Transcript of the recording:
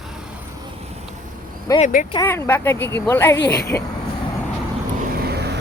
બે બેઠા હે ને બાકાજી કી બોલાવીએ.